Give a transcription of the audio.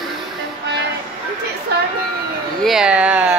Tempat Encik Suami. Yeah.